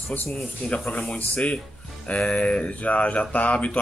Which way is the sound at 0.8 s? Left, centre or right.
Left.